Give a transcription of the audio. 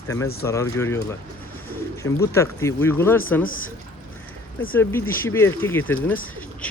İstemez zarar görüyorlar. Şimdi bu taktiği uygularsanız, mesela bir dişi bir erkek getirdiniz.